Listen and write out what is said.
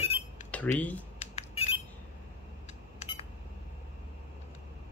3.